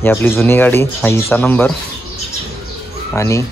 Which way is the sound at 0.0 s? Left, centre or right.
Centre.